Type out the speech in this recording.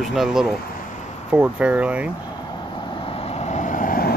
Here's another little Ford Fairlane.